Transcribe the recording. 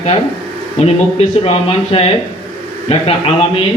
উনি মুখলিসুর রহমান সাহেব, ডাক্তার আলামিন।